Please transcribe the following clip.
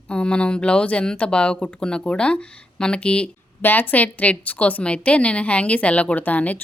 మనం బ్లౌజ్ ఎంత బాగా కుట్టుకున్నా కూడా మనకి back side threads కోసం అయితే నేను హ్యాంగీస్ ఎలా కుడతా అనేది.